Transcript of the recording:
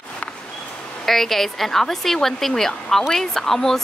Alright guys, and obviously one thing we always almost